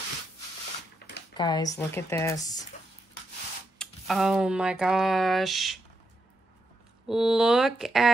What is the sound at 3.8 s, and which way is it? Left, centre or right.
Speech, centre.